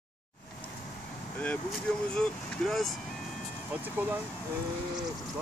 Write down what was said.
Bu videomuzu biraz atık olan.